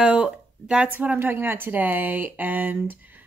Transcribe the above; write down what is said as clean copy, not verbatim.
So that's what I'm talking about today, and